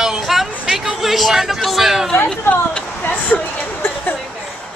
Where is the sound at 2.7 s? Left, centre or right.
Left.